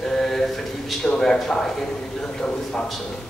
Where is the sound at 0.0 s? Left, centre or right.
Centre.